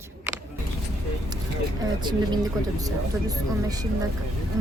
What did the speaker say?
Evet, şimdi bindik otobüse. Otobüs 15-20 dakika.